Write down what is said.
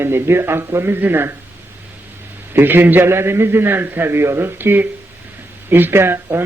Bir aklımızla, düşüncelerimizle seviyoruz ki işte.